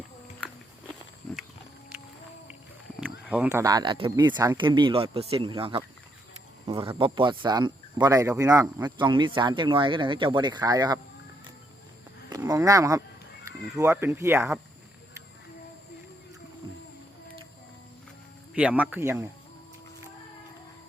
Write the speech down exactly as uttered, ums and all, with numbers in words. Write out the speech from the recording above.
ของตลาดอาจจะมีสารเคมีร้อยเปอร์เซ็นต์พี่น้องครับ บ่ปลอดสารบ่ได้ดอกพี่น้องมันต้องมีสารจักหน่อยก็ได้เขาเจ้าบ่ได้ขายแล้วครับ มองงามครับ ทั่วเป็นเพียครับ เพียมักคือหยังเนี่ย